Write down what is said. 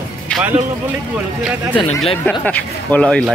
Palong na bulit mo, sira. Ito, nag-live ka? Wala oy.